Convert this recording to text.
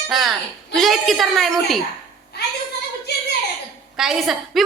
हा, तुझ्या इतकी तर नाही मोठी. काय दिवसाने उचीर वेड्यागत. काय दिसत मी.